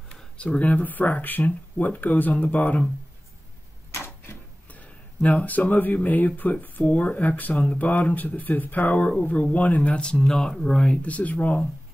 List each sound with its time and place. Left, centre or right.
0.1 s speech: centre
3.9 s a sound: left
4.7 s speech: left